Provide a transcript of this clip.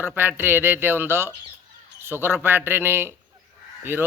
Factory ఏదైతే ఉందో sugar ఫ్యాక్టరీని ఈరోజు.